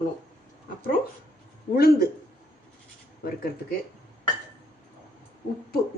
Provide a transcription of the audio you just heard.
அப்புறம் உளுந்து வறுக்கிறதுக்கு, உப்பு.